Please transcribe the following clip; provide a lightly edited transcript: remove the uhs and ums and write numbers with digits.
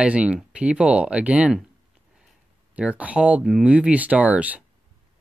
People, again, they're called movie stars.